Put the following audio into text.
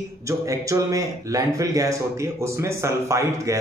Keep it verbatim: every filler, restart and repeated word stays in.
जो एक्चुअल में landfill gas होती है उसमें सल्फाइड गैस।